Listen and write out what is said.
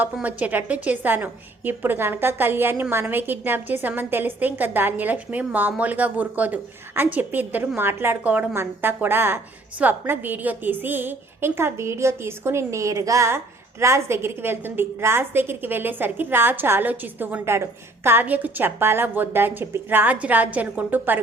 కోపం వచ్చేటట్టు చేశాను. ఇప్పుడు కనుక కళ్యాణ్ని మనమే కిడ్నాప్ చేసామని తెలిస్తే ఇంకా ధాన్యలక్ష్మి మామూలుగా ఊరుకోదు అని చెప్పి ఇద్దరు మాట్లాడుకోవడం అంతా కూడా స్వప్న వీడియో తీసి ఇంకా వీడియో తీసుకుని నేరుగా రాజ్ దగ్గరికి వెళ్తుంది. రాజ్ దగ్గరికి వెళ్ళేసరికి రాజ్ ఆలోచిస్తూ ఉంటాడు, కావ్యకు చెప్పాలా వద్దా అని చెప్పి. రాజ్ రాజ్ అనుకుంటూ.